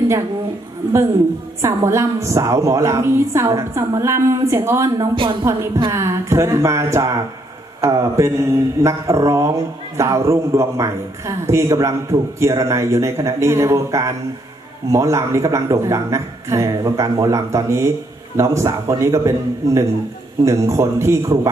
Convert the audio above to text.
อยากเบิ่งสาวหมอลำ สาวหมอลำ มีสาวหมอลำเสียงอ้อนน้องพร พรนิภา เพิ่นมาจากเป็นนักร้องดาวรุ่งดวงใหม่ ที่กำลังถูกเจียระไนอยู่ในขณะนี้ในวงการหมอลำนี้กำลังโด่งดังนะในวงการหมอลำตอนนี้น้องสาวคนนี้ก็เป็นหนึ่งคนที่ครูบา